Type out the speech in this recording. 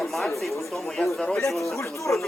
Інформації по тому, як зароджувався телефонний.